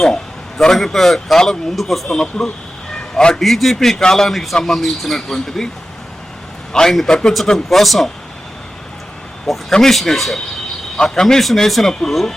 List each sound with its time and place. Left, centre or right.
0.0 s a man's voice: centre
2.9 s a sound: centre
3.4 s a man's voice: centre
6.7 s a man's voice: centre
7.4 s speech: centre
9.5 s a man's voice: centre